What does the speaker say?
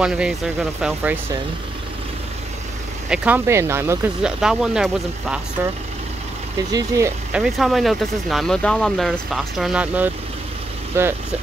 One of these are gonna fail very soon. It can't be in night mode because that one there wasn't faster. Because usually every time I know this is night mode, that one there is faster in night mode. But